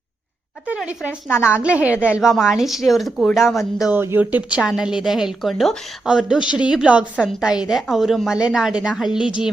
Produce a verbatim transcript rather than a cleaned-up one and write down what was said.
ಮತ್ತೆ ನೋಡಿ ಫ್ರೆಂಡ್ಸ್, ನಾನು ಆಗಲೇ ಹೇಳಿದೆ ಅಲ್ವಾ, ವಾಣಿಶ್ರೀ ಅವ್ರದ್ದು ಕೂಡ ಒಂದು ಯೂಟ್ಯೂಬ್ ಚಾನಲ್ ಇದೆ ಹೇಳ್ಕೊಂಡು. ಅವ್ರದ್ದು ಶ್ರೀ ಬ್ಲಾಗ್ಸ್ ಅಂತ ಇದೆ. ಅವರು ಮಲೆನಾಡಿನ ಹಳ್ಳಿ ಜೀವನ.